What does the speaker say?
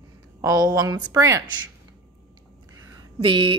all along this branch. The